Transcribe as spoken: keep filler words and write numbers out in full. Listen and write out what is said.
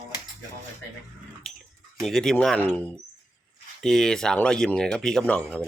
เดี๋ยวเขาไปใส่ไหม นี่คือทีมงาน ที่สร้างรอยยิ้มไงกับพี่กับน้องครับ